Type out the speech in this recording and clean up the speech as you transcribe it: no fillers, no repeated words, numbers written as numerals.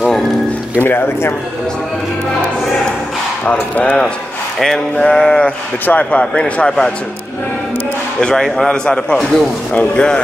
Boom. Give me that other camera. Let me see. Out of bounds. And the tripod. Bring the tripod too. It's right on the other side of the post. Oh, God.